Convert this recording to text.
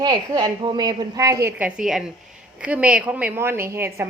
คืออันพ่อแม่เพิ่นพาเฮ็ดกะสิอันคือแม่ของแม่ม่อนนี่เฮ็ดส